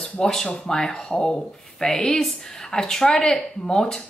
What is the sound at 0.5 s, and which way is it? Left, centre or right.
Speech, centre.